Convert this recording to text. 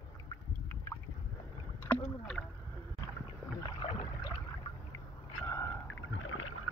썰물 하나.